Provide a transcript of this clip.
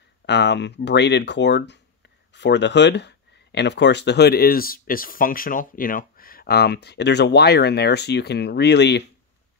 braided cord for the hood. And of course, the hood is functional, you know. There's a wire in there, so you can really